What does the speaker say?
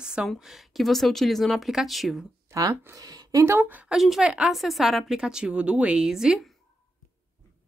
Que você utiliza no aplicativo, tá? Então, a gente vai acessar o aplicativo do Waze.